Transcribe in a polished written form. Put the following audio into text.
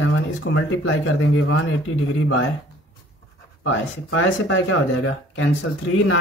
इसको मल्टीप्लाई कर देंगे 180 डिग्री बाय पाई से। पाई से पाई क्या हो जाएगा कैंसिल, 3 9।